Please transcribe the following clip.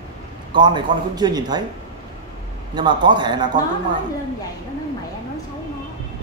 Con này con cũng chưa nhìn thấy, nhưng mà có thể là con cũng nó nói lên vậy, nó nói mẹ nói xấu nó.